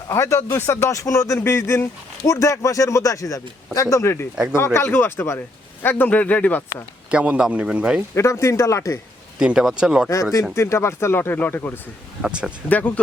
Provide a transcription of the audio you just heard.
হয়তো 2, 4, 10, 15 দিন, 20 দিন, ঊর্ধ্বে এক মাসের মধ্যে এসে যাবে। একদম রেডি। একদম ready। কালকেও আসতে পারে, একদম রেডি বাচ্চা। কেমন দাম নেবেন ভাই? এটা আমি তিনটা লাটে। তিনটা বাচ্চা লট হ্যাঁ, করেছেন। তিনটা বাচ্চা লটে লটে করেছি। আচ্ছা আচ্ছা। দেখুক।